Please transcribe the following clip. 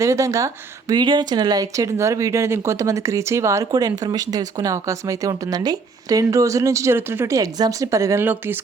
అదేవిధంగా వీడియోని చిన్న లైక్ చేయడం ద్వారా వీడియో అనేది ఇంకొంతమందికి రీచ్ అయ్యి వారు కూడా ఇన్ఫర్మేషన్ తెలుసుకునే అవకాశం అయితే ఉంటుందండి. 2 రోజుల నుంచి జరుగుతున్నటువంటి ఎగ్జామ్స్ని పరిగణలోకి తీసుకు.